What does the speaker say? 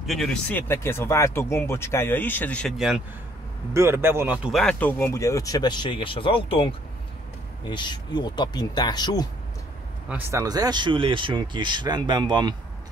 Gyönyörű szép neki ez a váltó gombocskája is, ez is egy ilyen bőr bevonatú váltógomb, ugye 5 sebességes az autónk, és jó tapintású. Aztán az első ülésünk is rendben van.